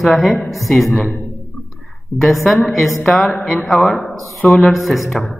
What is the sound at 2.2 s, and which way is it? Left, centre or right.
Mantra, centre.